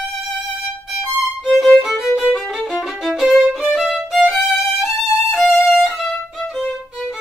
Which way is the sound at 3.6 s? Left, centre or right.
Centre.